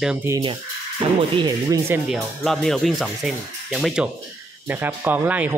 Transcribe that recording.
เดิมทีเนี่ยทั้งหมดที่เห็นวิ่งเส้นเดียว รอบนี้เราวิ่ง2เส้นยังไม่จบนะครับกองไล่